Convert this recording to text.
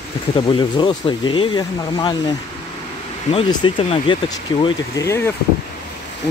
Так это были взрослые деревья нормальные. Но действительно веточки у этих деревьев.